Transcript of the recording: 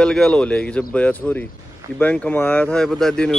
गैल गैल हो लेगी जब भैया छोरी। ये बैंक में आया था, ये दादी ने।